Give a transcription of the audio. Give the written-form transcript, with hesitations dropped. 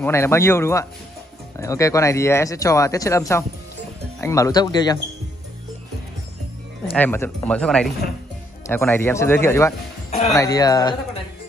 Con này là bao nhiêu đúng không ạ? Đấy, ok, con này thì em sẽ cho test chất âm sau. Anh mở nội thất kia cho. Em mở cho con này đi. Đấy, con này thì em sẽ giới thiệu cho bác. Con này thì.